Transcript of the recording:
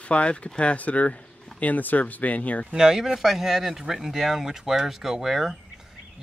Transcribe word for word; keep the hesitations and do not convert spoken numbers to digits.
Five capacitor in the service van here. Now, even if I hadn't written down which wires go where,